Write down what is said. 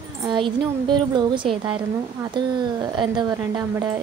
ഇതിനു മുമ്പേ ഒരു ബ്ലോഗ് ചെയ്തായിരുന്നു. അത് എന്താ പറയണ്ടേ, നമ്മുടെ.